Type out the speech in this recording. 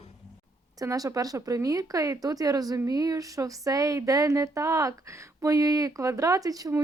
Це наша перша примірка, і тут я розумію, що все йде не так. Мої квадрати чомусь.